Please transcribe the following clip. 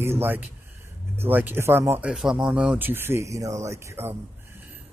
Like if I'm on my own 2 feet, you know, like.